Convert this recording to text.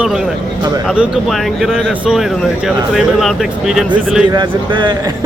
തുടങ്ങണേ. അതൊക്കെ ഭയങ്കര രസമായിരുന്നു. ചേട്ടൻ ഇത്രയും നാളത്തെ എക്സ്പീരിയൻസ് ഇതിൽ. ശ്രീരാജിന്റെ.